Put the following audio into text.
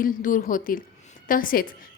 दूर होतील. तसेच.